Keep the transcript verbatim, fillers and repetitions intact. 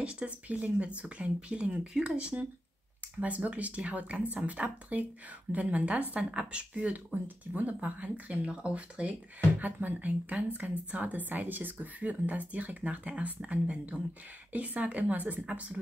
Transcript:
Leichtes Peeling mit so kleinen Peeling-Kügelchen, was wirklich die Haut ganz sanft abträgt. Und wenn man das dann abspült und die wunderbare Handcreme noch aufträgt, hat man ein ganz, ganz zartes, seidiges Gefühl und das direkt nach der ersten Anwendung. Ich sage immer, es ist ein absolutes